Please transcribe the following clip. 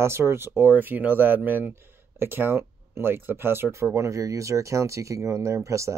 Passwords, or if you know the admin account, like the password for one of your user accounts, you can go in there and press the